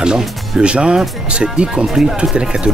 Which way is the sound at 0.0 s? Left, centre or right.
Right.